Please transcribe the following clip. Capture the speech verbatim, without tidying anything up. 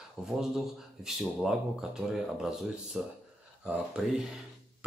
воздух, всю влагу, которая образуется при